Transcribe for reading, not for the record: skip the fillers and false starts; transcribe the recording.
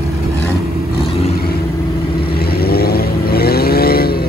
(no speech)